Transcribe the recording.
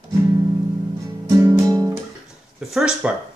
The first part.